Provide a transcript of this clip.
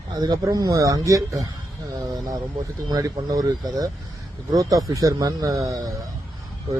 அதுக்கப்புறம் அங்கேயே நான் ரொம்ப வருஷத்துக்கு முன்னாடி பண்ண ஒரு கதை, growth of fisherman. ஒரு